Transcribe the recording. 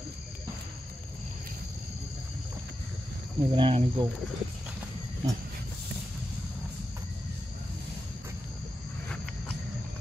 នេះណានេះគោ។